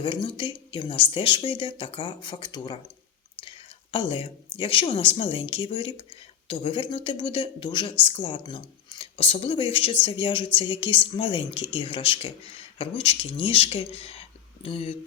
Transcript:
Вивернути, і в нас теж вийде така фактура. Але якщо у нас маленький виріб, то вивернути буде дуже складно. Особливо, якщо це в'яжуться якісь маленькі іграшки, ручки, ніжки.